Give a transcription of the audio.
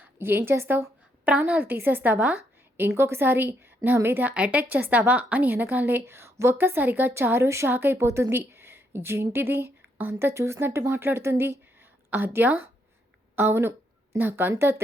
ఏం చేస్తావు? ప్రాణాలు తీసేస్తావా? ఇంకొకసారి నా మీద అటాక్ చేస్తావా అని అనగానే ఒక్కసారిగా చారు షాక్ అయిపోతుంది. ఏంటిది అంతా చూసినట్టు మాట్లాడుతుంది? ఆద్య, అవును నాకంతా.